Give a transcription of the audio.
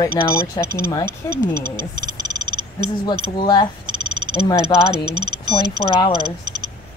Right now we're checking my kidneys. This is what's left in my body, 24 hours.